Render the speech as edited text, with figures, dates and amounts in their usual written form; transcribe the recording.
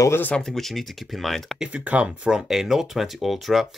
So this is something which you need to keep in mind. If you come from a Note 20 Ultra,